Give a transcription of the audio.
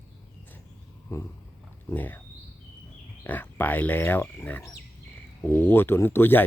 เนี่ย อ่ะไปแล้วนั่น โอ้ตัวนั้นตัวใหญ่